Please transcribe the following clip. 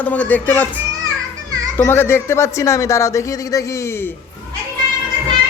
তোমাকে দেখতে পাচ্ছি, তোমাকে দেখতে পাচ্ছি না আমি, দাঁড়াও দেখি, এদিকে দেখি।